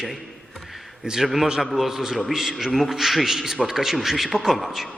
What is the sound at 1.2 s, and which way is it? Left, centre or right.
A man's voice, centre.